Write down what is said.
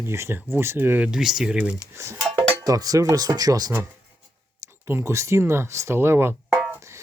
Тодішня, 200 гривень. Так, це вже сучасна. Тонкостінна, сталева.